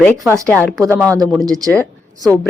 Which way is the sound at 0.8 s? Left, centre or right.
Centre.